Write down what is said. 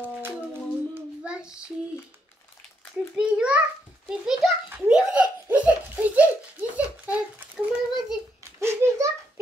Pipi doigt, pipi doigt, oui, comment on va dire? Pipi doigt.